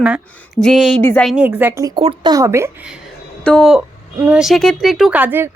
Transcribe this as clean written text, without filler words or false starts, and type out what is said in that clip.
না যে এই ডিজাইনই এক্স্যাক্টলি করতে হবে। তো সেক্ষেত্রে একটু কাজের।